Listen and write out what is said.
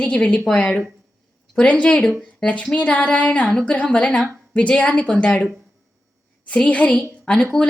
తిరిగి వెళ్ళిపోయాడు. పురంజయుడు లక్ష్మీనారాయణ అనుగ్రహం వలన విజయాన్ని పొందాడు. శ్రీహరి అనుకూల.